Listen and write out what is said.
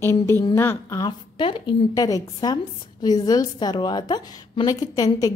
ఎండింగ్న after inter exams results తర్వాత మనకి 10th.